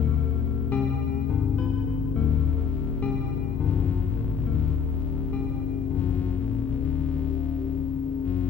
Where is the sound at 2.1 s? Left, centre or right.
Left.